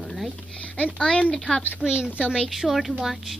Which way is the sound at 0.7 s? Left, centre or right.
Right.